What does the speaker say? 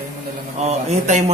Mo na lang. Oh, hintay mo.